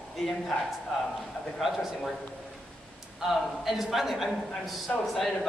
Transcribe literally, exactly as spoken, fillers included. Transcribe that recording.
the impact um, of the crowdsourcing work. Um, and just finally, I'm, I'm so excited about